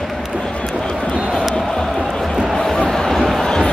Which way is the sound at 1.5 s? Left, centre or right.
Centre.